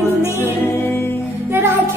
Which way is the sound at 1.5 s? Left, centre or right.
Right.